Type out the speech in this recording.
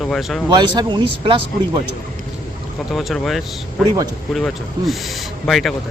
বয়স হবে? বয়স হবে 19 প্লাস 20 বছর। কত বছর বয়স? 20 বছর। 20 বছর। হুম। বাড়িটা কোথায়?